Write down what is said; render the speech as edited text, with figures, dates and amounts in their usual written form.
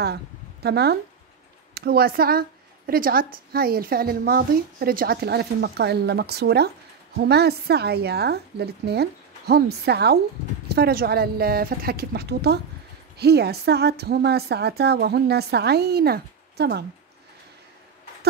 تمام. هو سعى، رجعت هاي الفعل الماضي، رجعت الألف المقصورة. هما سعيا للاثنين، هم سعوا، تفرجوا على الفتحة كيف محطوطة، هي سعت، هما سعتا، وهن سعينا. تمام.